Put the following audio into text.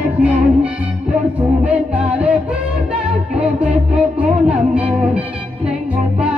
Región, por su venta de fruta que ofrezco con amor. Tengo.